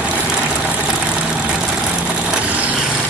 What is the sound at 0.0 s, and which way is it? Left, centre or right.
Vehicle, centre.